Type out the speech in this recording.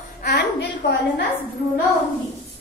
And we'll call him as Bruno only.